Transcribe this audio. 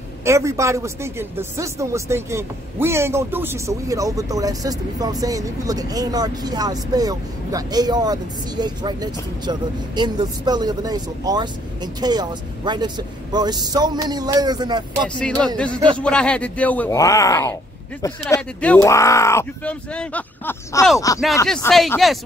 Everybody was thinking, the system was thinking, we ain't gonna do shit, so we here to overthrow that system. You feel what I'm saying? If you look at Anarchy, how it's spelled, you got AR then CH right next to each other in the spelling of the name. So arse and chaos right next to, bro, it's so many layers in that fucking name. See, look, this is what I had to deal with. Wow. This is the shit I had to deal with. Wow. You feel what I'm saying? Bro, now just say yes.